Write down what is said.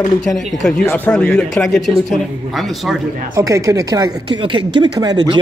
A lieutenant? Because you apparently you can I get your lieutenant? I'm the sergeant. Okay, can I? Okay, give me Commander.